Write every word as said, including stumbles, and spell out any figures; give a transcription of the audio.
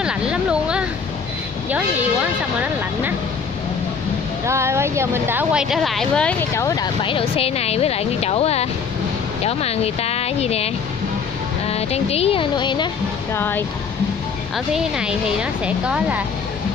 Lạnh lắm luôn á, gió nhiều quá xong rồi nó lạnh á. Rồi bây giờ mình đã quay trở lại với cái chỗ đợi bãi đậu xe này, với lại cái chỗ chỗ mà người ta cái gì nè, à, trang trí Noel á. Rồi ở phía này thì nó sẽ có là.